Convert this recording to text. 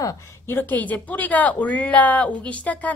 이렇게 이제 뿌리가 올라오기 시작한.